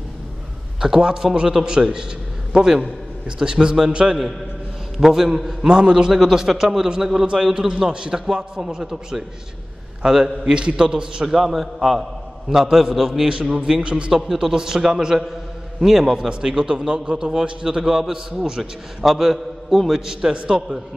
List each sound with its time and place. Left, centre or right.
0.7 s a man's voice: centre
5.1 s a man's voice: centre
11.2 s a man's voice: centre
13.3 s a man's voice: right
14.2 s a man's voice: centre
16.3 s a man's voice: right
19.0 s a man's voice: centre
19.9 s a man's voice: centre